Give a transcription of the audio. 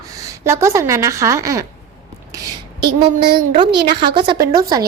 แล้วก็จากนั้นนะคะอ่ะ อีกมุมหนึ่งรูปนี้นะคะก็จะเป็นรูปสามเหลี่ยม